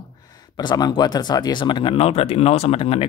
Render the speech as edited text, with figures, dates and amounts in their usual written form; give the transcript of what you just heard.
Persamaan kuadrat saat Y sama dengan 0 berarti 0 sama dengan